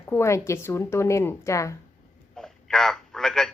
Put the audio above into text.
คู่ให้70ตัวเน้นจ้ะ ครับ แล้วก็